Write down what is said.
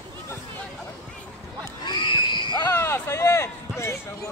Ah, ça y est.